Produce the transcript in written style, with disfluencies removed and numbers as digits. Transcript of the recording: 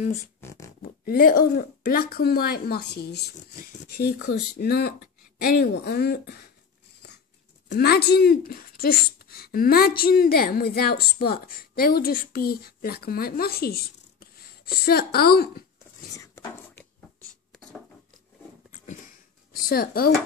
Little black and white mossies. See, because not anyone. Imagine them without spot. They will just be black and white mossies. So.